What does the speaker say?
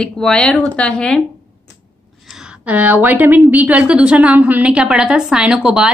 Require होता है। Vitamin B12 का दूसरा नाम हमने क्या पढ़ा था, साइनोकोबाल।